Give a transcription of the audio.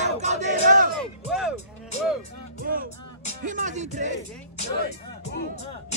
É o caldeirão. Rimas em 3, 2, 1.